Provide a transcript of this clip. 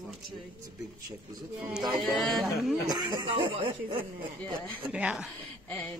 It's a big check, is it? From Yeah. Dave? The gold watch, isn't it? Yeah. Yeah. And